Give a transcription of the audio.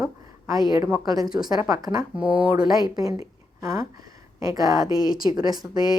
ఆ 7 మొక్కల దగ్గర చూసారా పక్కన మోడులా అయిపోయింది. ఇక అది చిగురేస్తుంది.